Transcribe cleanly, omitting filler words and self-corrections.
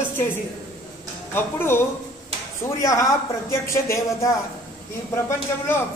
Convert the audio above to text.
చేసి అప్పుడు సూర్య ప్రత్యక్ష దేవత. ఈ ప్రపంచంలో.